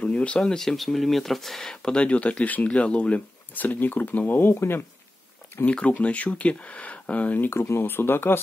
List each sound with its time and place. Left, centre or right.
0.0 s speech: centre; by 4.8 s left
5.7 s speech: centre; by 8.4 s left